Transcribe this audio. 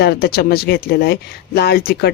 अर्धा चमच घेतलेला आहे. लाल तिखट.